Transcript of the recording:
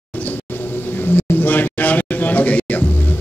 You want to count it, Don? Okay, yeah.